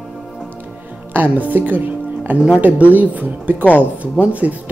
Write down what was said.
I am a seeker and not a believer, because once he